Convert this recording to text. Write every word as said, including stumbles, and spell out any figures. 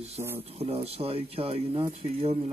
Zat, Hulasa-i kainat fi yevmil.